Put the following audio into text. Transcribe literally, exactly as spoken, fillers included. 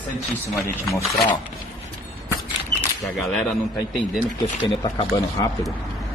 Interessantíssimo a gente mostrar, ó, que a galera não tá entendendo porque os pneus tá acabando rápido.